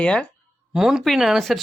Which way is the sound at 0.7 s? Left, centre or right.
Centre.